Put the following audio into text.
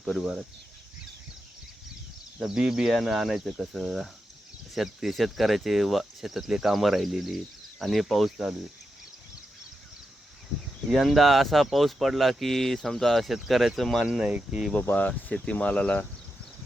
परिवाराची. तर बियाणं आणायचं कसं? शेतकऱ्याचे शेतातले कामं राहिलेली आणि पाऊस चालू आहे. यंदा असा पाऊस पडला की समजा शेतकऱ्याचं मानणं आहे की बाबा शेतीमालाला.